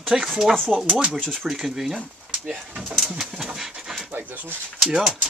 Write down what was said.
Take 4-foot wood, which is pretty convenient. Yeah. Like this one? Yeah.